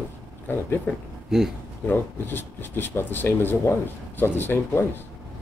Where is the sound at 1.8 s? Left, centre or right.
Left.